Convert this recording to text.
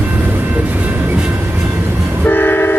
(no speech)